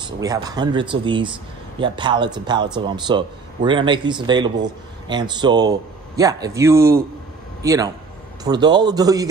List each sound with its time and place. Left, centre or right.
0.0 s a man's voice: centre